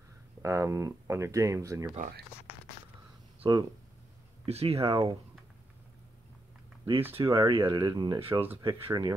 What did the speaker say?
on your games in your Pi. So you see how these two I already edited, and it shows the picture and the